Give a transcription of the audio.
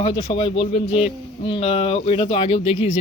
হয়তো সবাই বলবেন যে এটা তো আগেও দেখিয়েছে।